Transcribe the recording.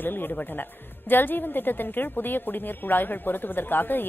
ஈடுபட்டனர். ஜல்ஜீவன் திட்டத்தின் கீழ் புதிய குடிநீர் குழாய்கள் பொருத்துவதற்காக